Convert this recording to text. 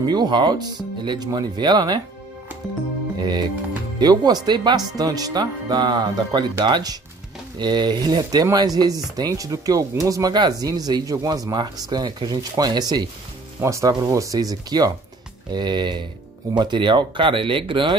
1000 rounds, ele é de manivela, né? Eu gostei bastante, tá? Da qualidade. Ele é até mais resistente do que alguns magazines aí de algumas marcas que a gente conhece aí. Vou mostrar pra vocês aqui, ó. O material, cara, ele é grande.